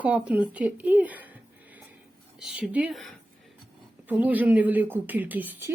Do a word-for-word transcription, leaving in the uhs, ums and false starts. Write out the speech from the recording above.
Капнути і сюди положимо невелику кількість.